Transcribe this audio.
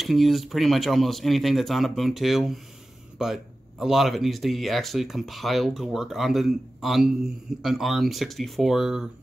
You can use pretty much almost anything that's on Ubuntu, but a lot of it needs to be actually compiled to work on an ARM64.